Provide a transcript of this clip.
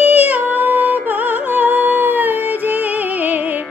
बाजे।